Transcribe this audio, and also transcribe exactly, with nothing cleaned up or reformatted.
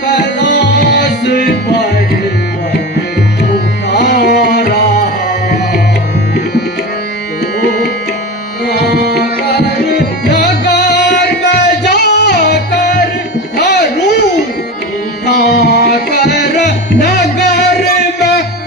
कैलाश पर्वत उठा रहा नगर में जाकर धनु उठा कर नगर में।